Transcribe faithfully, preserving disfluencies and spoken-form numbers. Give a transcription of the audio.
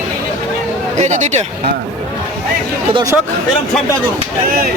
এই যে দুইটা। হ্যাঁ। তো দর্শক, এরকম সবটা করুন।